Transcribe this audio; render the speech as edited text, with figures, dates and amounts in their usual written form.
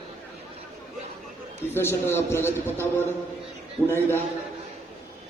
तिसरं षटक प्रगतीपथावर पुन्हा एकदा.